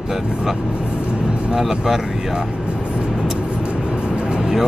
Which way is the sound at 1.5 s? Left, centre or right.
Centre.